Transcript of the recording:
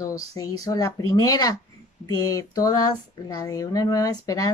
Se hizo la primera de todas, la de Una Nueva Esperanza.